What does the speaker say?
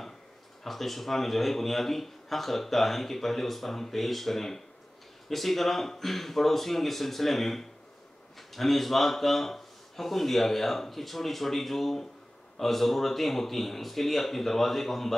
हक़ शुफ़ा में जो है बुनियादी हक़ रखता है कि पहले उस पर हम पेश करें। इसी तरह पड़ोसियों के सिलसिले में हमें इस बात का हुक्म दिया गया कि छोटी छोटी जो ज़रूरतें होती हैं उसके लिए अपने दरवाज़े को हम।